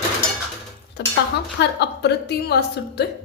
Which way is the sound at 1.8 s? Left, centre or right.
Left.